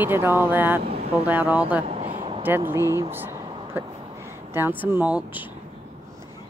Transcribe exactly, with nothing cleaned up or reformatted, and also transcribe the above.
Did all that, pulled out all the dead leaves, put down some mulch.